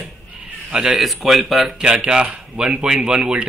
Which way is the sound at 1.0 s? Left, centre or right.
Centre.